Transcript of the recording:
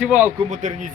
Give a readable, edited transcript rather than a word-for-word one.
Сівалку модернізувати.